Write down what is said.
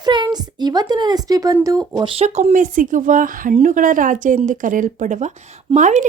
Friends, ಇವತ್ತಿನ recipe ಬಂದು ವರ್ಷಕ್ಕೊಮ್ಮೆ ಸಿಗುವ ಹಣ್ಣುಗಳ ರಾಜ ಎಂದು ಕರೆಯಲ್ಪಡುವ ಮಾವಿನ.